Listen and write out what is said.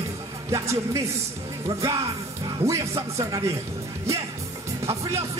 that you miss. We're gone. We have something certain idea. Yeah. I feel.